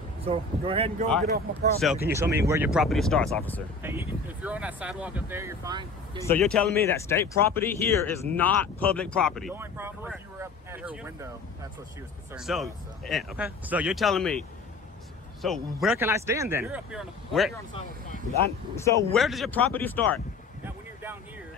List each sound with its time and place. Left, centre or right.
0.2 s speech: centre
1.3 s speech: right
1.8 s speech: centre
3.8 s speech: centre
6.1 s speech: centre
12.4 s speech: centre
15.4 s speech: centre
18.8 s speech: centre
20.6 s boat: centre